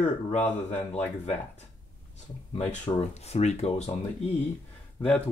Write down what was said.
Rather than like that. So make sure 3 goes on the E. That